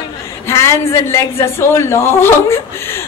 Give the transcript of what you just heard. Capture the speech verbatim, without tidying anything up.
Hands and legs are so long.